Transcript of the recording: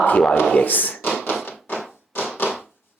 dy dx.